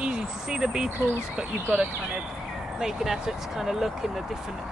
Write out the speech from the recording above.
Easy to see the beetles, but you've got to kind of make an effort to kind of look in the different